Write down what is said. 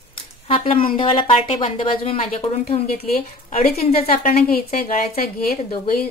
हा आपला मुंढेवाला पार्ट आहे, बंद बाजू मी माझ्याकडून ठेवून घेतली आहे. 2.5 इंचाचा आपल्याला घ्यायचा आहे गळ्याचा घेर, दोघंही.